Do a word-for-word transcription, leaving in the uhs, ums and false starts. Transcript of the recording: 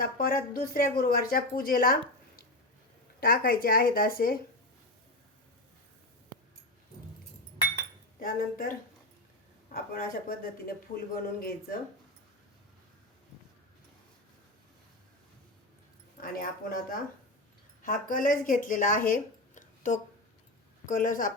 परत दुसऱ्या गुरुवारच्या पूजेला टाकायचे आहेत असे. त्यानंतर आपण अशा पद्धतीने फूल बनवून घ्यायचं आणि आपण आता हा कलश घेतलेला आहे, तो कलश.